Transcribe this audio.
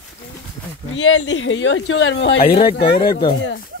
Bien, dije yo, Sugar me va a ayudar Ahí recto, ahí recto.